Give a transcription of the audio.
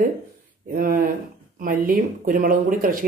മല്ലിയും കുരുമുളകും കൂടി ക്രഷ്.